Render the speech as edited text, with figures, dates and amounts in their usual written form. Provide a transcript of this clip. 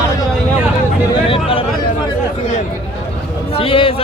மறந்துடாதீங்க. உதயசூரியன் வேட்பாளர் இருக்கிறார் உதயசூரியன். சிஏ.